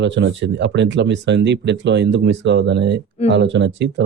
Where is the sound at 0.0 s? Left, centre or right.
Right.